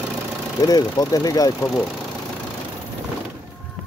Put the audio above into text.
Beleza, pode desligar aí, por favor.